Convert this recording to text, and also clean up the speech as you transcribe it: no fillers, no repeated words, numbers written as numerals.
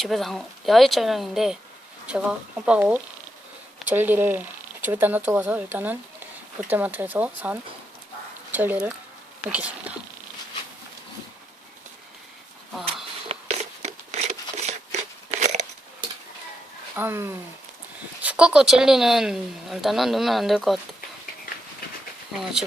집에서 야외 촬영인데 제가 깜빡하고 젤리를 집에다 놔두고 가서 일단은 롯데마트에서 산 젤리를 먹겠습니다. 수컷과 젤리는 일단은 넣으면 안 될 것 같아요. 지금.